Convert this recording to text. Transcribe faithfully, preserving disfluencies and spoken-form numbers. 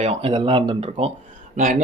இதெல்லாம் இருந்துட்டுருக்கும். நான் என்ன.